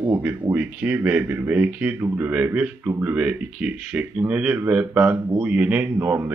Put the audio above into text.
U1, U2, V1, V2, W1, W2 şeklindedir ve ben bu yeni normdaki